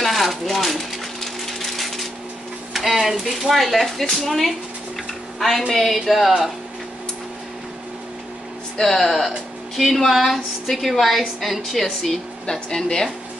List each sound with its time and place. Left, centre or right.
0.0 s a sound: centre
2.7 s a woman's voice: centre
5.7 s a woman's voice: centre
8.8 s a woman's voice: centre
12.4 s speech: centre